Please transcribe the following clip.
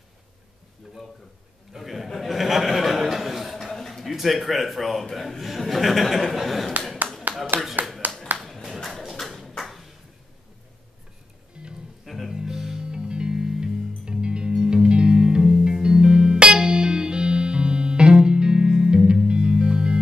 You're welcome. Okay. You take credit for all of that. I appreciate that.